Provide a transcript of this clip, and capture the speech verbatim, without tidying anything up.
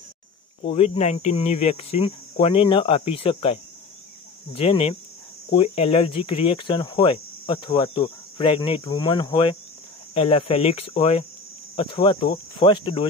Covid નાઇન્ટીનની vaccine કોને ન આપી શકાય? જેને કોઈ એલર્જીક રિએક્શન હોય અથવા તો પ્રેગ્નેન્ટ વુમન હોય, એનાફિલેક્સિસ હોય અથવા તો ફર્સ્ટ ડોઝ.